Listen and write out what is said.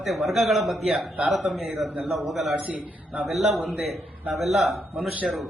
ಮತ್ತೆ ವರ್ಗಗಳ ಮಧ್ಯ ತಾರತಮ್ಯ ಇರೋದನ್ನೆಲ್ಲ ಹೋಗಲಾಡಿಸಿ ನಾವೆಲ್ಲ ಒಂದೇ, ನಾವೆಲ್ಲ ಮನುಷ್ಯರು.